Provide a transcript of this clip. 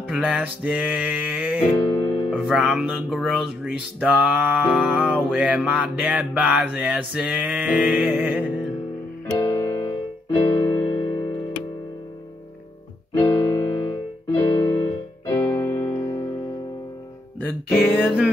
Plastic from the grocery store where my dad buys acid. The kids.